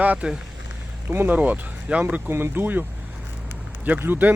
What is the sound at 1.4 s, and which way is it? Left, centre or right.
Speech, right.